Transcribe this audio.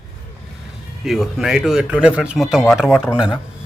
ఇగో night ఎట్లుండే friends, మొత్తం water water ఉండేనా.